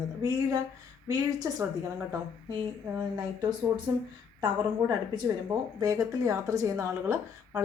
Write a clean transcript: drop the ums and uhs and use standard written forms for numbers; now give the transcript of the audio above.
വീഴ്ച ശ്രദ്ധിക്കണം കേട്ടോ. ഈ നൈറ്റ് ഓഫ് സോഡ്സും ടവറും കൂടെ അടുപ്പിച്ച് വരുമ്പോൾ വേഗത്തിൽ യാത്ര ചെയ്യുന്ന ആളുകൾ.